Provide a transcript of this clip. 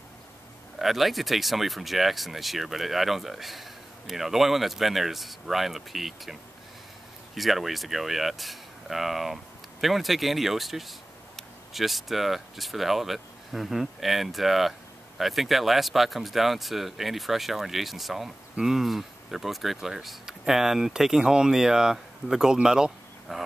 I'd like to take somebody from Jackson this year, but I don't, you know, the only one that's been there is Ryan LePique, and he's got a ways to go yet. I think I'm going to take Andy Osters, just for the hell of it. Mm-hmm. And I think that last spot comes down to Andy Freshour and Jason Solomon. They're both great players. And taking home the gold medal?